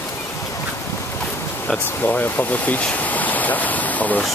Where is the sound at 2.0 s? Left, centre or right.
Left.